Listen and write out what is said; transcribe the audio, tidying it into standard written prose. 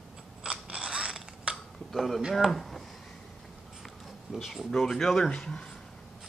Put that in there. This will go together.